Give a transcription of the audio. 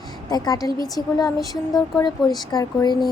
তাই কাঁঠাল বিচিগুলো আমি সুন্দর করে পরিষ্কার করে নিয়ে।